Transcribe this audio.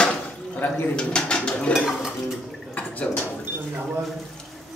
राखी। चलो।